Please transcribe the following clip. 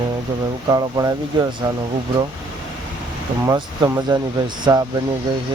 જો ભાઈ ઉકાળો પણ આવી ગયો છે આનો ઉભરો. તો મસ્ત મજાની ભાઈ ચા બની ગઈ છે.